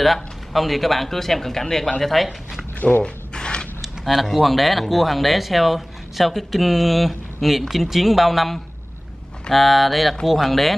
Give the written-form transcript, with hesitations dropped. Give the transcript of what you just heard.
Đó, không thì các bạn cứ xem cận cảnh đi, các bạn sẽ thấy. Ồ. Đây là cua hoàng đế, là cua hoàng đế sau cái kinh nghiệm chinh chiến bao năm. Đây là cua hoàng đế.